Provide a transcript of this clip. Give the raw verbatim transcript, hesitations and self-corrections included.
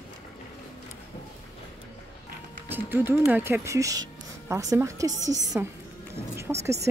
Petite doudoune à capuche. Alors c'est marqué six. Je pense que c'est